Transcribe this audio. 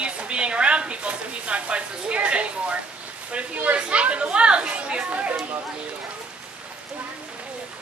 Used to being around people, so he's not quite so scared anymore. But if he were a snake in the wild, he would be afraid.